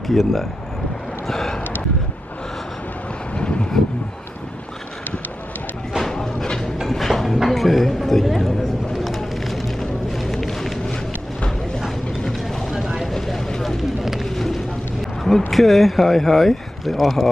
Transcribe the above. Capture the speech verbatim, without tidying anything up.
គៀនដែរ។ OK ទៅ OK ហើយហើយទៅអស់។